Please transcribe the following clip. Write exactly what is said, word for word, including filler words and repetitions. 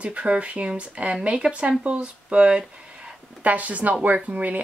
Perfumes and makeup samples, but that's just not working really.